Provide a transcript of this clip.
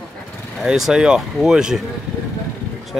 É isso aí, ó. Hoje.